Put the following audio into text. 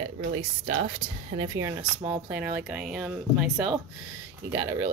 Really stuffed. And if you're in a small planner like I am myself, you gotta really